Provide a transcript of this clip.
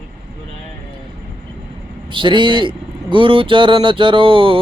Shri Guru Charan ચરો.